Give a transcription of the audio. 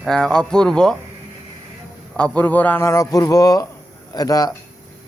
অপূর্ব, অপূর্ব রানার অপূর্ব এটা।